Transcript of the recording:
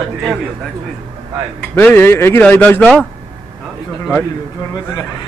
მე ეგი რა დაჯდა? 12.